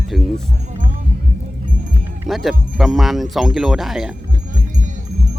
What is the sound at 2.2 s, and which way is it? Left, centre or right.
Speech, centre.